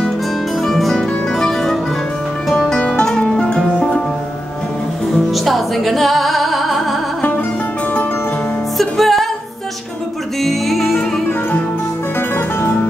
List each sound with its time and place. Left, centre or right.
0.6 s music: centre
3.0 s music: centre
5.3 s music: centre
7.2 s music: left
8.7 s music: centre
10.4 s music: centre
12.4 s music: left